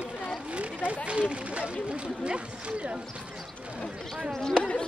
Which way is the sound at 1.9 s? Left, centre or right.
Right.